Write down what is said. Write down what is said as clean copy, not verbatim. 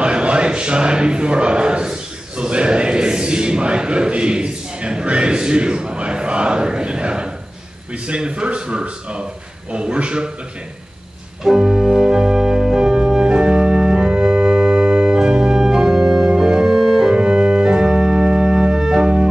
My light shine before others, so that they may see my good deeds and praise you, my Father in heaven. We sing the first verse of O Worship the King.